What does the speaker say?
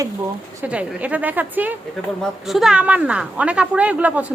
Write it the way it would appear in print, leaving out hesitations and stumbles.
দেখবো সেটাই। এটা দেখাচ্ছি। এটা পর মাত্র শুধু আমার না, অনেক আপুরাই এগুলো পছন্দ।